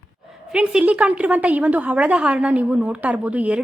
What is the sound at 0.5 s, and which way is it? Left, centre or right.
A woman's voice, centre.